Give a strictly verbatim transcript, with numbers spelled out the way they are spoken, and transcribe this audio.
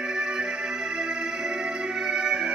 (no speech)